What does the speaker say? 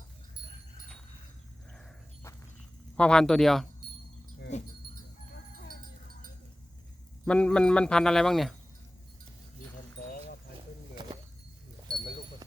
พ่อพันธุ์ตัวเดียว มันพันธุ์อะไรบ้างเนี่ย มีพันธุ์บอว่าพันธุ์ต้นเหมืองแต่มันลูกผส